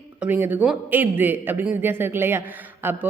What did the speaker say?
அப்படிங்கிறதுக்கும் இது அப்படிங்கிற வித்தியாசம் இருக்கு இல்லையா? அப்போது.